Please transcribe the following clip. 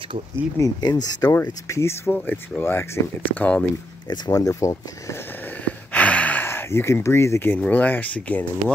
Evening in store. It's peaceful, it's relaxing, it's calming, it's wonderful. You can breathe again, relax again, and